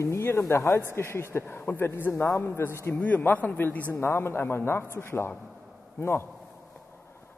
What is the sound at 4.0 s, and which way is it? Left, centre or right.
A woman's voice, left.